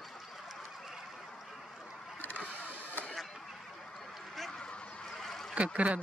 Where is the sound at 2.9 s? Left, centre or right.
Left.